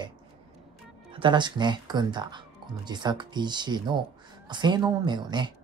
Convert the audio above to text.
新しくね、組んだこの自作 PC の性能面をね、